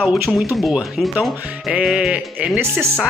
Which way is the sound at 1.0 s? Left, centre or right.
Centre.